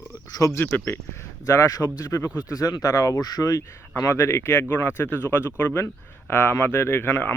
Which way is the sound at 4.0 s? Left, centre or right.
Left.